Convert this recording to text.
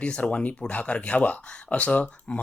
सर्वांनी पुढाकार घ्यावा असं.